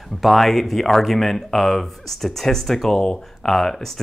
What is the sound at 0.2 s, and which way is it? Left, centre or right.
Speech, centre.